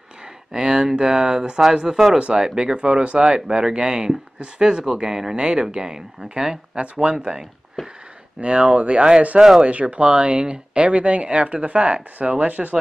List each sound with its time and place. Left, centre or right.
0.5 s speech: right
1.9 s speech: centre
2.3 s speech: right
6.8 s speech: right
7.8 s a sound: centre
8.4 s speech: right
9.3 s speech: right
9.7 s speech: right
10.0 s speech: right